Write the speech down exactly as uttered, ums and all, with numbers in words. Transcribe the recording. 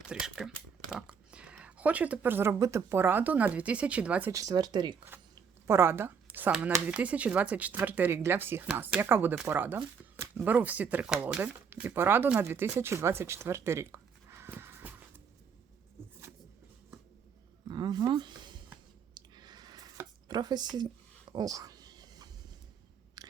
Трішки. Так. Хочу тепер зробити пораду на дві тисячі двадцять четвертий рік. Порада саме на дві тисячі двадцять четвертий рік для всіх нас. Яка буде порада? Беру всі три колоди і пораду на дві тисячі двадцять четвертий рік. Угу. Професі... Ух.